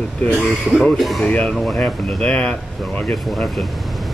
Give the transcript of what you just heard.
That they're supposed to be. I don't know what happened to that, so I guess we'll have to